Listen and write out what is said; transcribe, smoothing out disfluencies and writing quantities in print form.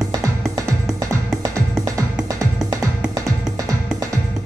(no speech)